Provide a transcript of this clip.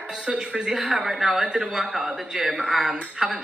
Such frizzy hair right now. I did a workout at the gym and haven't